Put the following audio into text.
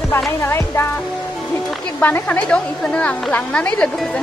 बानायो नालाय, दा जिहेथु केक बानायखानाय दं, बेखौनो आं लांनानै लोगोफोरजों।